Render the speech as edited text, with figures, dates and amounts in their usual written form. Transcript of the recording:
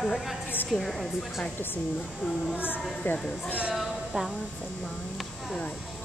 What skill are we practicing with these feathers? Balance and line. Right.